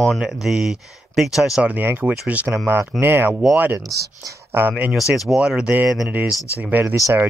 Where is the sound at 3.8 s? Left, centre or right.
Right.